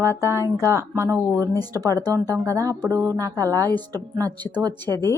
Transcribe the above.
తర్వాత ఇంకా మనం ఊరిని ఇష్టపడుతూ ఉంటాం కదా, అప్పుడు నాకు అలా ఇష్టం నచ్చుతూ వచ్చేది.